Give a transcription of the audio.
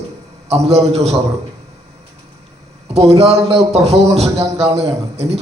Amitabh Bachchan sir. അപ്പോൾ ഒരാളുടെ performance ഞാൻ കാണുകയാണ്. എനിക്ക്.